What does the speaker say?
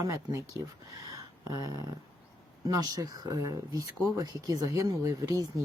Пам'ятників наших військових, які загинули в різні.